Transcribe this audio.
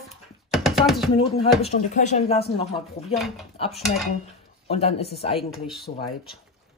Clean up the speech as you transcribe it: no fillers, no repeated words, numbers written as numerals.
20 Minuten, halbe Stunde köcheln lassen, nochmal probieren, abschmecken und dann ist es eigentlich soweit.